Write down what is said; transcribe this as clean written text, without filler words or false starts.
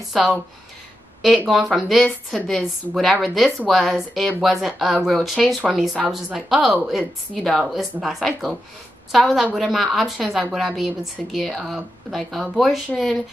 So it going from this to this, whatever this was, it wasn't a real change for me. So I was just like, oh, it's, you know, it's my cycle. So I was like, what are my options? Like, would I be able to get an abortion?